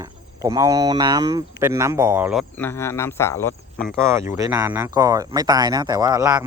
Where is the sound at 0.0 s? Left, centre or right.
Centre.